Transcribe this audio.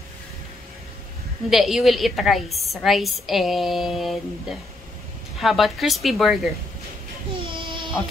Hindi, you will eat rice. Rice and how about crispy burger? Okay.